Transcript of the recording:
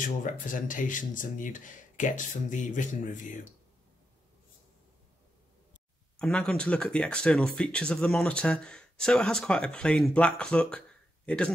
Visual representations than you'd get from the written review. I'm now going to look at the external features of the monitor. So it has quite a plain black look. It doesn't